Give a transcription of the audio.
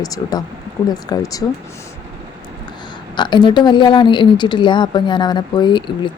കഴിച്ചു കേട്ടോ, കുളിയൊക്കെ കഴിച്ചു. എന്നിട്ട് വലിയ ആളാണ് എണീറ്റിട്ടില്ല. അപ്പോൾ ഞാൻ അവനെ പോയി.